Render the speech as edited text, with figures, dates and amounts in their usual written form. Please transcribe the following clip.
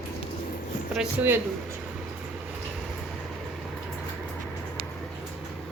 Працює дуть.